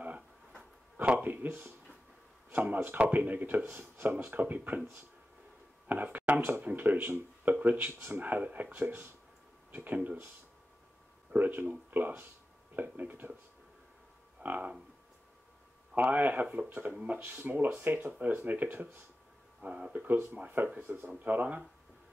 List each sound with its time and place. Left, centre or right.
0.6 s a sound: right
1.2 s speech: right
5.9 s speech: right
11.3 s speech: right
14.4 s speech: right
15.9 s speech: right
19.6 s speech: centre
20.1 s speech: right